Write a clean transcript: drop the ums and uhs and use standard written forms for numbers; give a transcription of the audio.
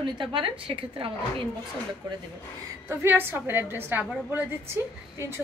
নিতে পারেন, সেক্ষেত্রে আমাদেরকে ইনবক্সে উল্লেখ করে দেবেন। তো ভিউয়ার্স, শপের অ্যাড্রেসটা আবারও বলে দিচ্ছি, 300।